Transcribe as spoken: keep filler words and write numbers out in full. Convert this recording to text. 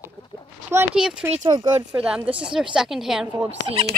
Plenty of treats are good for them. This is their second handful of seeds.